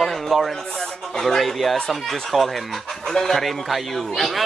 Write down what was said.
Call him Lawrence of Arabia. Some just call him Karim Caillou.